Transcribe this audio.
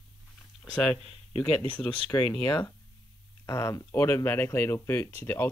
So you'll get this little screen here. Automatically it'll boot to the